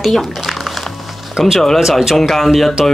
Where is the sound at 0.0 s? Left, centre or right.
Centre.